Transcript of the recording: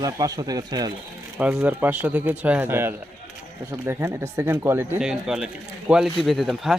500 থেকে 6000। 5500 থেকে 6000। 6000। দর্শক দেখেন, এটা second quality. Second quality. Quality বেঁধে দাম। ফার্স্ট।